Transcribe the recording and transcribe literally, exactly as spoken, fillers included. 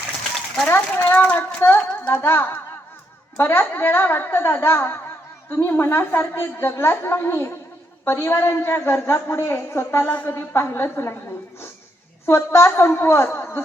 बऱ्याच वेळा वाटतं दादा, बऱ्याच वेळा वाटतं दादा, तुम्ही मनासारखे जगलाच नाही. परिवारांच्या गरजापुढे स्वतःला कधी पाहिलंच नाही. स्वतः संपवत.